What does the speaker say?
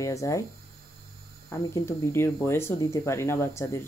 যায়। আমি কিন্তু ভিডিওর ভয়েসও দিতে পারি না বাচ্চাদের।